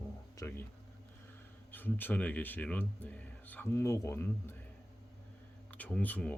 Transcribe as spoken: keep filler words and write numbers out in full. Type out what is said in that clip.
저기 순천에 계시는 네, 상록원 네, 정승호.